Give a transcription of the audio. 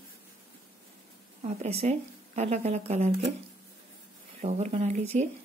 आप ऐसे अलग अलग कलर के फ्लावर बना लीजिए।